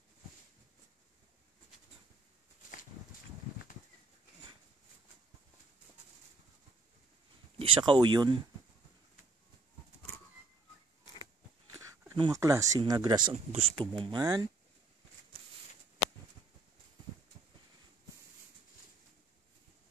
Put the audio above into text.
Di siya kauyon. Ano nga klase nga grass ang gusto mo man?